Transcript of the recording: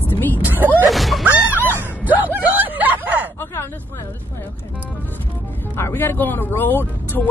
To me. Don't do that! Okay, I'm just playing. Okay. All right, we gotta go on the road to